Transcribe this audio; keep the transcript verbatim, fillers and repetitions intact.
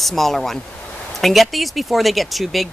Smaller one. And get these before they get too big.